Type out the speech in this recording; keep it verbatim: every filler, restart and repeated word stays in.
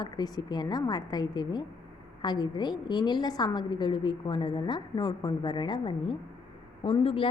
ರೆಸಿಪಿಯನ್ನು ಮಾಡ್ತಾ ಇದ್ದೇವೆ. ಹಾಗಿದ್ರೆ ಏನೆಲ್ಲ ಸಾಮಗ್ರಿಗಳು ಬೇಕು ಅನ್ನೋದನ್ನು ನೋಡ್ಕೊಂಡು ಬರೋಣ ಬನ್ನಿ. ಒಂದು ಗ್ಲಾಸ್.